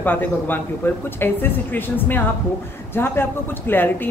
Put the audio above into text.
पाते भगवान के ऊपर। कुछ ऐसे सिचुएशंस में आप हो जहाँ पे आपको कुछ क्लैरिटी।